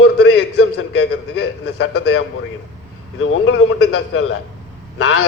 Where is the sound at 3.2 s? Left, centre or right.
Left.